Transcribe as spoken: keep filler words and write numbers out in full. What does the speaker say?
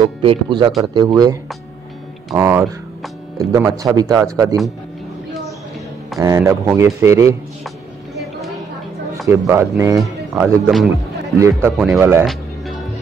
लोग पेट पूजा करते हुए और एकदम अच्छा भी था आज का दिन। एंड अब होंगे फेरे, उसके बाद में आज एकदम लेट तक होने वाला है।